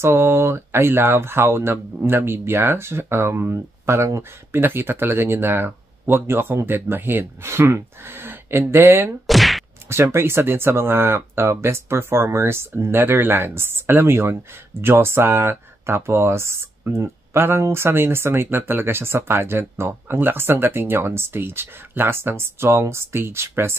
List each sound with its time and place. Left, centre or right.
0.0 s speech: right
9.3 s whack: centre
10.0 s speech: right